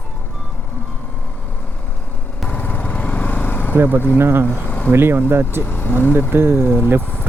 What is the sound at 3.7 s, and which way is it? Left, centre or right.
Speech, right.